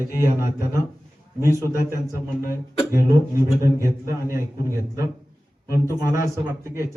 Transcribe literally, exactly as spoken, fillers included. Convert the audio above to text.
या नात्यानं मी सुद्धा त्यांचं म्हणणं गेलो, निवेदन घेतलं आणि ऐकून घेतलं. परंतु मला असं वाटतं की याच्या